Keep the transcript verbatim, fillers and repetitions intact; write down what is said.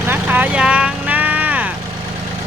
นะคะยางหน้า